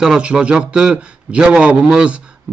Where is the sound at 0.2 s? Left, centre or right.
Centre.